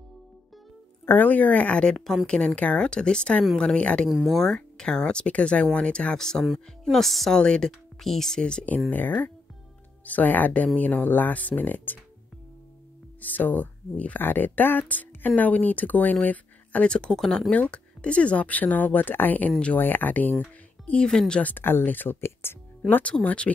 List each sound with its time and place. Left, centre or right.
1.0 s speech: left
1.9 s speech: centre
4.1 s speech: centre
4.4 s speech: centre
7.3 s speech: centre
8.9 s speech: left
13.2 s speech: left; by 17.5 s centre
17.5 s speech: left
21.4 s speech: left
23.2 s speech: centre